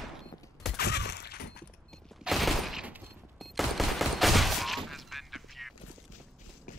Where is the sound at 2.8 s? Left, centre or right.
Right.